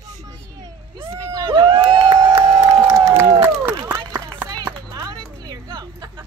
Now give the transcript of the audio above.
You speak louder. I want you to say it loud and clear. Go.